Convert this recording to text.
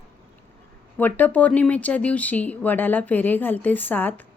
वटपौर्णिमेच्या दिवशी वडाला फेरे घालते 7.